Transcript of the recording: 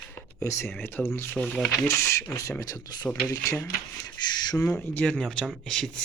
ÖSYM tadında sorular 1, ÖSYM tadında sorular 2. Şunu yarın yapacağım. Eşit.